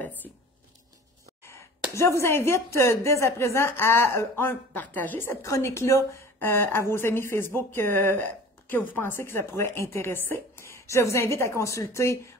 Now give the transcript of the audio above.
Je vous invite dès à présent à, un, partager cette chronique-là à vos amis Facebook que vous pensez que ça pourrait intéresser. Je vous invite à consulter